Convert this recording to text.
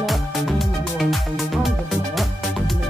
Up and your lungs are going up, and you may